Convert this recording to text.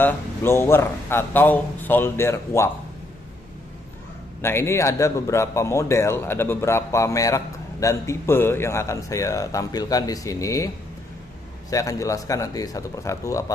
Blower atau solder uap. Nah, ini ada beberapa model, ada beberapa merek dan tipe yang akan saya tampilkan di sini. Saya akan jelaskan nanti satu persatu apa